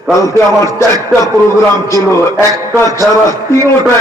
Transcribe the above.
কালকে আমার চারটা প্রোগ্রাম ছিল, একটা ছাড়া তিনটা।